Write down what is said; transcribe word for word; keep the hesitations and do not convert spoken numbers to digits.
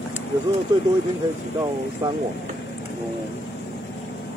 有时候最多一天可以起到三网。哦。